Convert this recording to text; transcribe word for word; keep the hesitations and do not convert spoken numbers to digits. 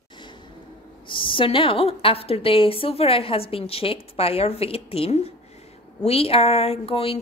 So now, after the silver eye has been checked by our vet team, we are going